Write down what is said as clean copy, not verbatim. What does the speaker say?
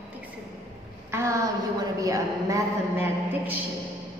Ah, you want to be a mathematician.